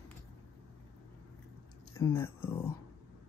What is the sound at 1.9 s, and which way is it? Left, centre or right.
Speech, centre.